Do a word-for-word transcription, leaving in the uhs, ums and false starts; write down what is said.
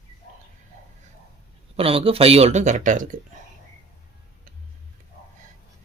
இப்போ நமக்கு ஃபைவ் வோல்ட்டும் கரெக்டாக இருக்குது.